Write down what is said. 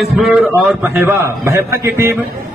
और बहेवा की टीम।